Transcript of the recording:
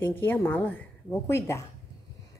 Tem que amá-la. Vou cuidar.